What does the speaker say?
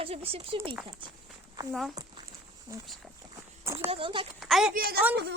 Żeby się przywitać. No. Na przykład tak. Na przykład on tak biega Ale on